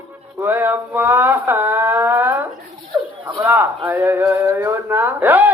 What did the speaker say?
ఓయమ్మా. అమరా. అయ్యో, ఎవరినా?